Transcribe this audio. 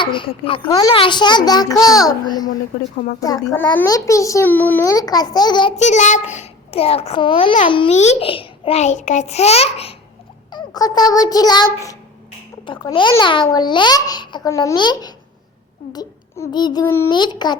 করে থাকে এখন আসা দেখো। সন্তান বলে মনে করে ক্ষমা করে দিও। তখন আমি পিসিমুনির কাছে গেছিলাম, তখন আমি রায়ের কাছে কথা বলছিলাম, তখন না বললে এখন আমি দিদুনির কাছে।